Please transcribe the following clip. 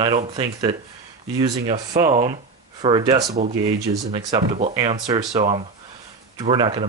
I don't think that using a phone for a decibel gauge is an acceptable answer, so we're not going to